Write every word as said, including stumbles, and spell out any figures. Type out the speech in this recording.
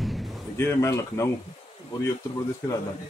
देखिए, मैं लखनऊ हूँ और ये उत्तर प्रदेश की राजधानी।